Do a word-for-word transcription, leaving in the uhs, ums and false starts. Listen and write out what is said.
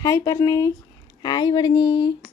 Hi പറഞ്ഞേ, hi പറഞ്ഞേ.